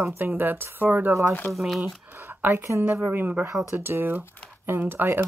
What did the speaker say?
Something that for the life of me I can never remember how to do, and I